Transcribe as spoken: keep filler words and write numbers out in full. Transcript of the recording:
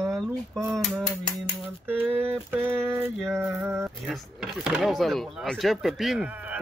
Guadalupana vino al Tepeyac. Aquí, aquí tenemos al, al chef Pepín.